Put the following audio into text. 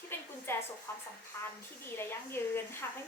ที่เป็นกุญแจสู่ความสัมพันธ์ที่ดีและยั่งยืน หากไม่